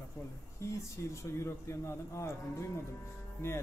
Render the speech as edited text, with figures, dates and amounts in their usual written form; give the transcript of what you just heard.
Boldy. Hiç hili şo ýürek diýen zadyň agyrysyny duýmadym.